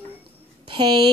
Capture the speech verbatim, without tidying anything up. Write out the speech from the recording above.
Pay.